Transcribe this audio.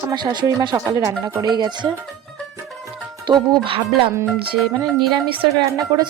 আমার শাশুড়ি মা সকালে রান্না করেই গেছে, তবুও ভাবলাম যে মানে নিরামিষ তরকারি রান্না করেছে।